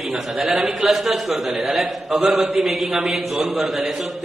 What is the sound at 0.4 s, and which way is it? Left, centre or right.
A man's voice, centre.